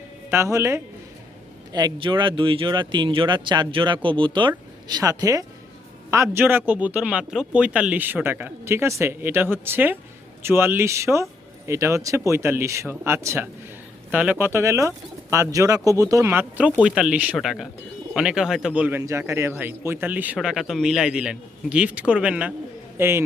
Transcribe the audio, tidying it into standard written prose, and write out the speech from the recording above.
তাহলে এক জোড়া, দুই জোড়া, তিন জোড়া, চার জোড়া কবুতর, সাথে 5 জোড়া কবুতর মাত্র 4500 টাকা, ঠিক আছে? এটা হচ্ছে 4400, এটা হচ্ছে 4500। আচ্ছা, তাহলে কত গেল? 5 জোড়া কবুতর মাত্র 4500 টাকা। অনেকে হয়তো বলবেন, জাকারিয়া ভাই 4500 টাকা তো মিলাই দিলেন, গিফট করবেন না? এই।